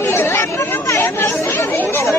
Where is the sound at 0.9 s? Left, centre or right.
Left.